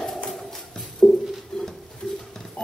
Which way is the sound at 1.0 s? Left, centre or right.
Centre.